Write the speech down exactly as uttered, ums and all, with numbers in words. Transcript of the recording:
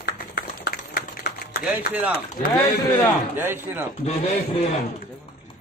Jai Sriram, Jai Sriram, Jai Sriram, Jai Sriram.